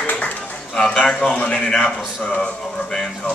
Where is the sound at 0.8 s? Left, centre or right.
Left.